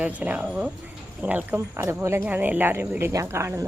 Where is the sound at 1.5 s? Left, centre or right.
Right.